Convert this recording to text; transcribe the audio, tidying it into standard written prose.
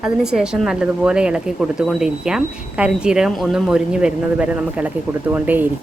അതിനുശേഷം നല്ലതുപോലെ ഇളക്കി കൊടുത്തുകൊണ്ടിരിക്കാം. കരിഞ്ചീരകം ഒന്ന് മൊരിഞ്ഞ് വരുന്നത് വരെ നമുക്ക് ഇളക്കി കൊടുത്തുകൊണ്ടേയിരിക്കാം.